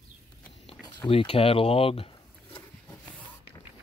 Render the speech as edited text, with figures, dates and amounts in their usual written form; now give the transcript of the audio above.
Lee catalog.